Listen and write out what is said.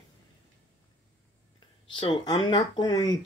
So I'm not going